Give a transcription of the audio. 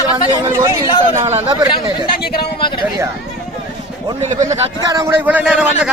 வந்து எங்களுக்கு ஒதுக்கி தந்தாங்களா இருந்தா பிரச்சனை இல்லை. சரியா? ஒண்ணு இல்லை. இப்ப இந்த கட்சிக்காரன் கூட இவ்வளவு நேரம் வந்த.